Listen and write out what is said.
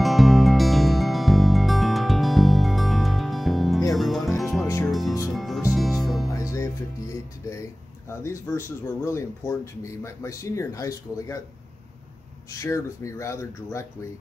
Hey everyone, I just want to share with you some verses from Isaiah 58 today. These verses were really important to me. My senior year in high school, they got shared with me rather directly.